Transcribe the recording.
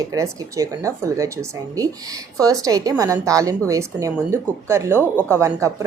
ఎక్కడ స్కిప్ చేయకుండా ఫుల్గా చూసేయండి. ఫస్ట్ అయితే మనం తాలింపు వేసుకునే ముందు కుక్కర్లో ఒక 1 కప్పు.